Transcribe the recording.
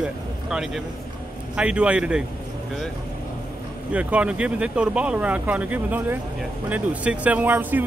At? Cardinal Gibbons. How you do out here today? Good. Yeah, Cardinal Gibbons, they throw the ball around Cardinal Gibbons, don't they? Yeah. When they do 6, 7 wide receivers.